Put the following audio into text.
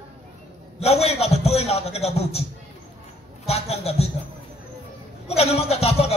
La we ga ba toy na ga da buti. Takan ga bida. Nga ni maka tafa ga.